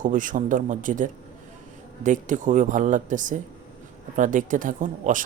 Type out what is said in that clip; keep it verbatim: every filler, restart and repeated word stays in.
খুবই সুন্দর মসজিদের, দেখতে খুবই ভালো লাগতেছে। আপনারা দেখতে থাকুন।